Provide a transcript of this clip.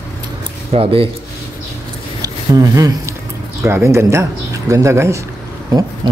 Grabe. Grabe, ang ganda. Ganda, guys. Oh.